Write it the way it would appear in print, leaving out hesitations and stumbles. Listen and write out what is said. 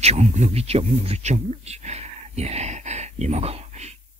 Ciągną i ciągną, wyciągnąć. Nie, nie mogą.